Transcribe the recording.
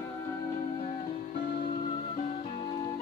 (no speech)